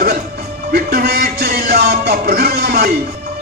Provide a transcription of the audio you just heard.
വിട്ടുവീഴ്ചയില്ലാത്ത പ്രതിരോധമായി.